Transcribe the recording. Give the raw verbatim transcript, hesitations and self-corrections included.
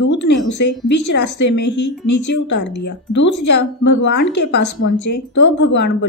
दूत ने उसे बीच रास्ते में ही नीचे उतार दिया। दूत जब भगवान के पास पहुंचे तो भगवान बोले।